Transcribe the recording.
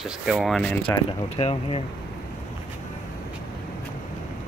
Just go on inside the hotel here.